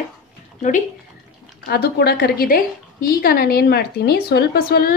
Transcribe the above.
ನೋಡಿ, ಅದು ಕೂಡ ಕರಗಿದೆ. ಈಗ ನಾನು ಏನು ಮಾಡ್ತೀನಿ, ಸ್ವಲ್ಪ ಸ್ವಲ್ಪ.